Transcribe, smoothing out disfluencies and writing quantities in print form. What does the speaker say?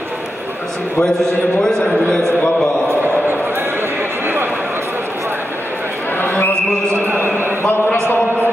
Бойцу синего пояса объявляется 2 балла. Равные возможности. Балл красному.